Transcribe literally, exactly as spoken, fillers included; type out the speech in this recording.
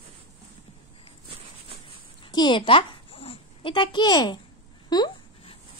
কে এটা? এটা কে? হুম?